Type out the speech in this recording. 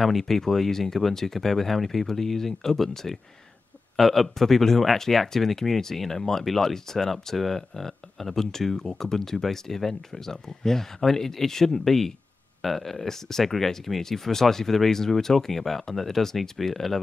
How many people are using Kubuntu compared with how many people are using Ubuntu? For people who are actually active in the community, you know, might be likely to turn up to an Ubuntu or Kubuntu-based event, for example. Yeah. I mean, it shouldn't be a segregated community precisely for the reasons we were talking about, and that there does need to be a level